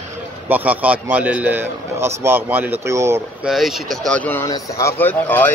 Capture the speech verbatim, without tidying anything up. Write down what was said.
بخاخات مال الاصباغ مال الطيور، فاي شيء تحتاجون أنا هسه حاخذ هاي.